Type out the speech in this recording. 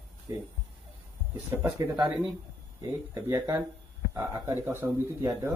Okey. Okay, selepas kita tarik ni, okay, kita biarkan akar di kawasan ubi itu tiada.